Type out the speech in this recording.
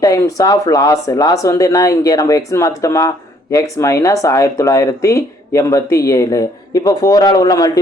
Times of loss. Loss வந்து என்ன? இங்கே நம்ம எக்ஸ்னு மாற்றிட்டோமா? X minus 1987. இப்போ ஃபோரால் உள்ள மல்டி.